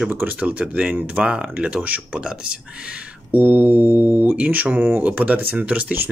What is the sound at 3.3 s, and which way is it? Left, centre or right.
Speech, right.